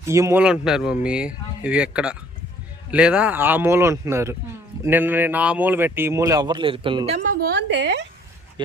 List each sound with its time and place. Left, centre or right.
0.0 s speech: centre
7.3 s a woman's voice: right